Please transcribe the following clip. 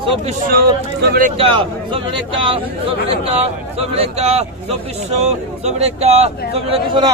2400, 24 টাকা, 24 টাকা, 24 টাকা, 24 টাকা, 2400, 24 টাকা, 24 টাকা।